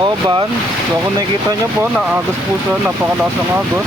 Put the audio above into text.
Oban. So kung nakikita nyo po, naagos po siya, napakalakas ng agos.